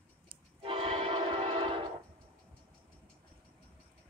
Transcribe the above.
(no speech)